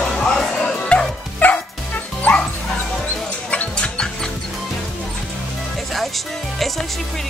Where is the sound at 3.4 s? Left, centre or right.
Left.